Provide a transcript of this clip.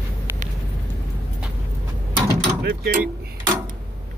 Lift gate.